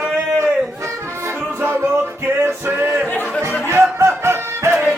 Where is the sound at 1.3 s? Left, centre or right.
Right.